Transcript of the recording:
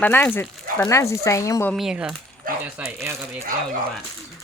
ป้านางสิใส่ยังบ่มีค่ะ มีแต่ใส่ L กับ XL อยู่บ้าน